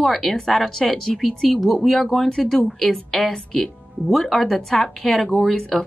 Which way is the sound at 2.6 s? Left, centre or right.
Centre.